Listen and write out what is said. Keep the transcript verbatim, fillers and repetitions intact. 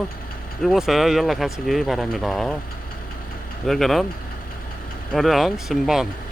이곳에 연락하시기 바랍니다. 여기는 의령 신반.